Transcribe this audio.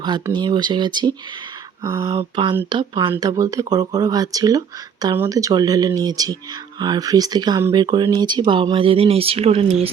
ভাত নিয়ে বসে গেছি। পান্তা পান্তা বলতে করো করো ভাত ছিল, তার মধ্যে জল ঢেলে নিয়েছি। আর ফ্রিজ থেকে আম বের করে নিয়েছি। বাবা মা যেদিন এসেছিলো ওরা নিয়ে।